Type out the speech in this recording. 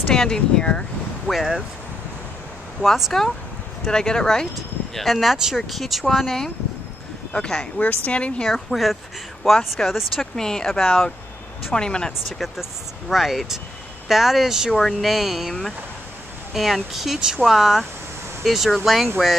Standing here with Huasco? Did I get it right? Yeah. And that's your Quechua name? Okay, we're standing here with Huasco. This took me about 20 minutes to get this right. That is your name, and Quechua is your language.